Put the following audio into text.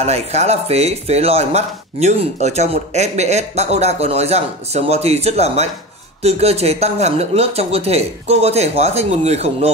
Này khá là phế, phế lòi mắt. Nhưng ở trong một SBS, bác Oda có nói rằng Smoothie rất là mạnh. Từ cơ chế tăng hàm lượng nước trong cơ thể, cô có thể hóa thành một người khổng lồ.